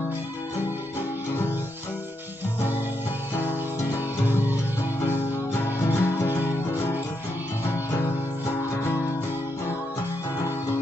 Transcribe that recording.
(no speech)